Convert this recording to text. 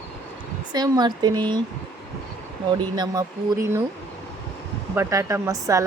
Save ಮಾಡ್ತೀನಿ. ನೋಡಿ, ನಮ್ಮ ಪೂರಿನೂ ಬಟಾಟ ಮಸಾಲ.